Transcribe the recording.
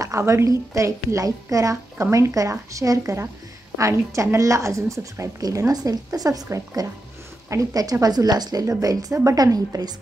आवडली तर एक लाईक करा, कमेंट करा, शेअर करा आणि चॅनलला अजून सबस्क्राईब केलं नसेल तर सबस्क्राईब करा आणि त्याच्या बाजूला असलेलं बेलचं बटनही प्रेस.